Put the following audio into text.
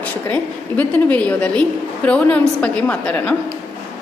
ವೀಕ್ಷಕರೇ, ಇವತ್ತಿನ ವಿಡಿಯೋದಲ್ಲಿ ಪ್ರೋನೌನ್ಸ್ ಬಗ್ಗೆ ಮಾತಾಡೋಣ.